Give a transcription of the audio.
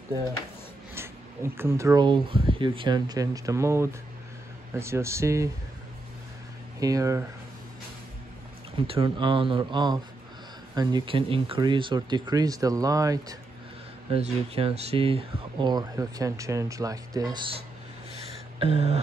The control, you can change the mode, as you see here, and turn on or off, and you can increase or decrease the light, as you can see, or you can change like this.